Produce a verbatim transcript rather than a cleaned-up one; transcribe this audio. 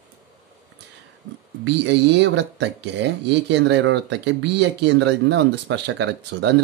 B A ವೃತ್ತಕ್ಕೆ, A ಕೇಂದ್ರ ಇರೋ ವೃತ್ತಕ್ಕೆ ಬಿ ಯ ಕೇಂದ್ರದಿಂದ ಒಂದು ಸ್ಪರ್ಶಕ ರಚಿಸುವುದು. ಅಂದರೆ.